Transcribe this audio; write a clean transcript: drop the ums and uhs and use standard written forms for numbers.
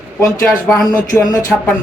50, 52, 54, 56।